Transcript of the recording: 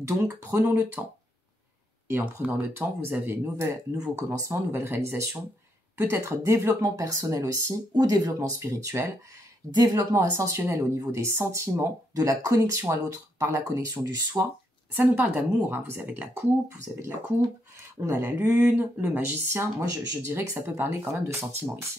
Donc, prenons le temps. Et en prenant le temps, vous avez nouveau commencement, nouvelle réalisation, peut-être développement personnel aussi, ou développement spirituel, développement ascensionnel au niveau des sentiments, de la connexion à l'autre par la connexion du soi. Ça nous parle d'amour, hein. Vous avez de la coupe, vous avez de la coupe, on a la lune, le magicien. Moi, je dirais que ça peut parler quand même de sentiments ici.